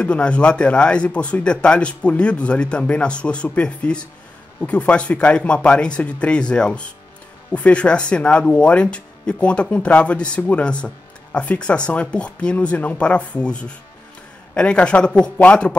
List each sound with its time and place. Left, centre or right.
0.0 s speech: centre